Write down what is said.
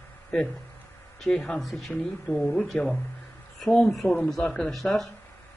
Evet. Ceyhan seçeneği doğru cevap. Son sorumuz arkadaşlar.